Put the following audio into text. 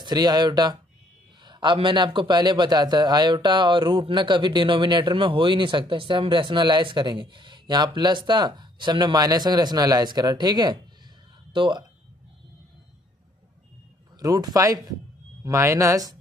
3 iota. अब मैंने आपको पहले बताया था आयोटा और रूट ना कभी डिनोमिनेटर में हो ही नहीं सकता, इसे हम रैशनलाइज करेंगे। यहाँ प्लस था, इसे हमने माइनस में रैशनलाइज करा, ठीक है। तो √5 माइनस।